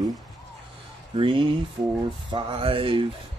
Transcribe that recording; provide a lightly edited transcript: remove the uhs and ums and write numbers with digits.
3, 4, 5.